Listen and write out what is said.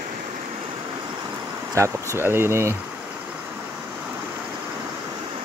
Cakep sekali ini.